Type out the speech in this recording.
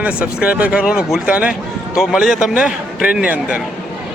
અને સબસ્ક્રાઈબ કરવાનું ભૂલતા નહીં. તો મળીએ તમને ટ્રેનની અંદર.